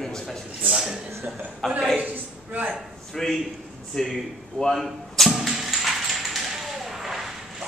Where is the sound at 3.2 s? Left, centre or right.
Centre.